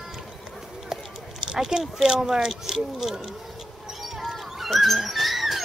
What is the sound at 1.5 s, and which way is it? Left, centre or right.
Speech, centre.